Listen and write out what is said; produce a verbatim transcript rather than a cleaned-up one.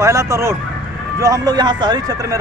पहला तो रोड, जो हम लोग यहाँ शहरी क्षेत्र में।